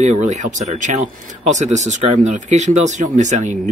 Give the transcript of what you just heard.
Video really helps out our channel. Also, hit the subscribe and notification bell so you don't miss any new